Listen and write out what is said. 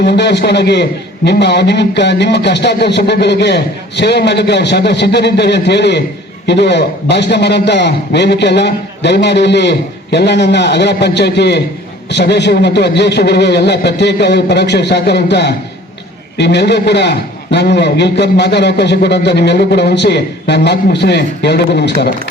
ಮುಂದುವರ್ಸ್ಕೊಂಡೋಗಿ ನಿಮ್ಮ ಕಷ್ಟ ಸುಖಗಳಿಗೆ ಸೇವೆ ಮಾಡಲಿಕ್ಕೆ ಅವ್ರು ಸದಾ ಸಿದ್ಧರಿದ್ದಾರೆ ಅಂತ ಹೇಳಿ, ಇದು ಭಾಷಣ ಮಾಡುವಂತ ವೇದಿಕೆ ಅಲ್ಲ. ದಯಮಾಡಿ ಇಲ್ಲಿ ಎಲ್ಲ ನನ್ನ ಅಗರ ಪಂಚಾಯತಿ ಸದಸ್ಯರು ಮತ್ತು ಅಧ್ಯಕ್ಷರುಗಳಿಗೆ ಎಲ್ಲ ಪ್ರತ್ಯೇಕವಾಗಿ ಪರೋಕ್ಷ ಸಹಕಾರ ಅಂತ ನಿಮ್ಮೆಲ್ಲರೂ ಕೂಡ ನಾನು ಇಲ್ಲಿ ಕರೆದು ಮಾತಾಡೋ ಅವಕಾಶ ಕೊಡುವಂತ ನಿಮ್ಮೆಲ್ಲರೂ ಕೂಡ ವಂದಿಸಿ ನಾನು ಮಾತು ಮುಗಿಸ್ತೇನೆ. ಎಲ್ರಿಗೂ ನಮಸ್ಕಾರ.